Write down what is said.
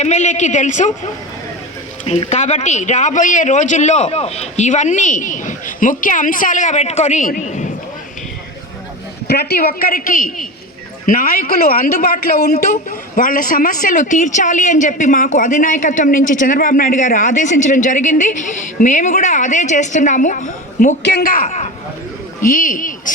ఎమ్మెల్యేకి తెలుసు. కాబట్టి రాబోయే రోజుల్లో ఇవన్నీ ముఖ్య అంశాలుగా పెట్టుకొని ప్రతి ఒక్కరికి నాయకులు అందుబాటులో ఉంటూ వాళ్ళ సమస్యలు తీర్చాలి అని చెప్పి మాకు అధినాయకత్వం నుంచి చంద్రబాబు నాయుడు గారు ఆదేశించడం జరిగింది. మేము కూడా అదే చేస్తున్నాము. ముఖ్యంగా ఈ